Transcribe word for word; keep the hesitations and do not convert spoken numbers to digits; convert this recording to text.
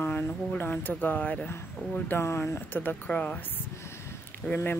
On, hold on to God, hold on to the cross. Remember.